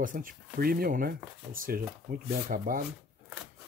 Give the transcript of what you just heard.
Bastante premium, né? Ou seja, muito bem acabado.